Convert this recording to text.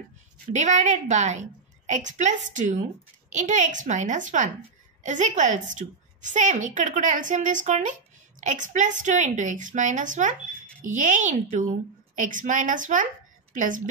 Divided by x plus 2 into x minus 1 is equals to, same ఇక్కడ కూడా LCM తీసుకోండి, x plus 2 into x minus 1 a into x minus 1 plus.